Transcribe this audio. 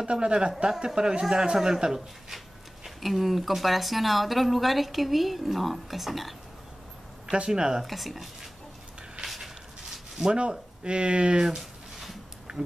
¿Cuánta plata gastaste para visitar al Zar del Tarot? En comparación a otros lugares que vi, no, casi nada. Casi nada. Casi nada. Bueno,